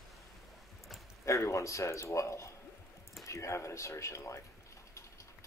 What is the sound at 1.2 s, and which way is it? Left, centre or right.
A man's voice, left.